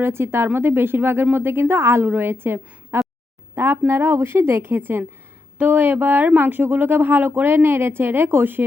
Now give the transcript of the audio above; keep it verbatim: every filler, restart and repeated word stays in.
করেছি, তার মধ্যে বেশিরভাগের মধ্যে কিন্তু আলু রয়েছে, তা আপনারা অবশ্যই দেখেছেন। তো এবার মাংসগুলোকে ভালো করে নেড়ে চেড়ে কষিয়ে।